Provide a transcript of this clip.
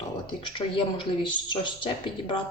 От якщо є можливість щось ще підібрати.